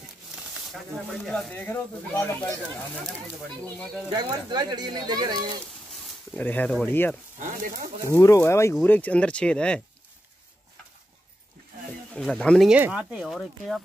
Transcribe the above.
देख रहे हो तो। अरे है तो बड़ी यार, घूरो है भाई, घूरे के अंदर छेद है, धाम नहीं है। और एक।